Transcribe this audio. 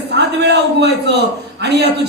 7 वेळा उगवायचं आणि या तुझ्या.